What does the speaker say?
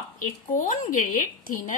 A cone get thinner.